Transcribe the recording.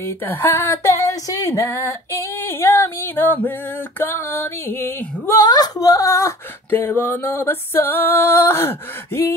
た果てしない闇の向こうに、手を伸ばそう。